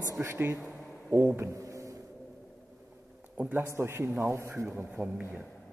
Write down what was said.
Besteht oben. Und lasst euch hinaufführen von mir.